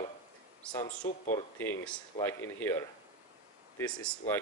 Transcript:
Some support things like in here. This is like